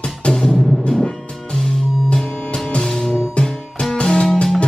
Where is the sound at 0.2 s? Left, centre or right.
Centre.